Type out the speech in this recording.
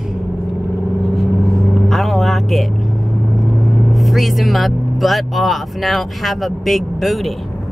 I don't like it. Freezing my butt off, and I don't have a big booty.